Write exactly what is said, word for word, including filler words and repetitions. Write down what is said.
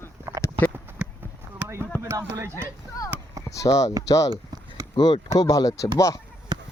চল চল, গুড, খুব ভালো হচ্ছে, বাহ।